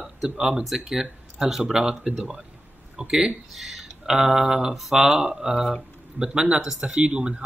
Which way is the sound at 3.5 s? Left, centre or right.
Centre.